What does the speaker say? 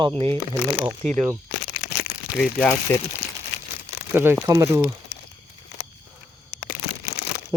อบนี้เห็นมันออกที่เดิม กรีดยางเสร็จ ก็เลยเข้ามาดู